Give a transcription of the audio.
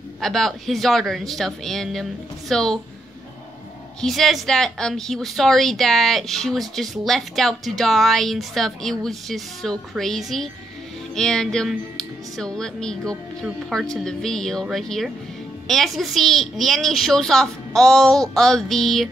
About his daughter and stuff, and so he says that he was sorry that she was just left out to die and stuff. It was just so crazy. And so let me go through parts of the video right here. And as you can see, the ending shows off all of the